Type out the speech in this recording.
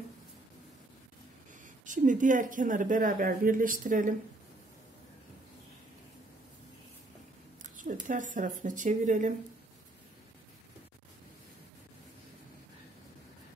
Şimdi diğer kenarı beraber birleştirelim. Şöyle ters tarafını çevirelim.